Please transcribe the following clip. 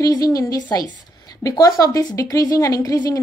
Increasing in the size. Because of this decreasing and increasing in